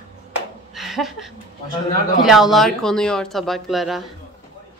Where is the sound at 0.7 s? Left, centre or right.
Centre.